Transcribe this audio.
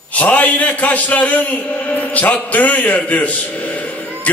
Haine kaşların çattığı yerdir.